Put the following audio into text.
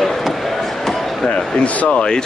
Now, inside,